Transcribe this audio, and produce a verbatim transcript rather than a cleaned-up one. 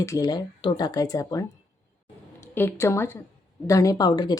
घेतलेला आहे, तो टाकायचा आपण. एक चमच धणे पावडर घेत.